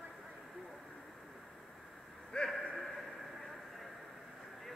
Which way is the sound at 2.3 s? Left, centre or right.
Centre.